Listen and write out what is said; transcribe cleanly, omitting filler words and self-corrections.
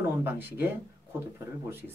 놓은 방식의 코드표를 볼 수 있습니다.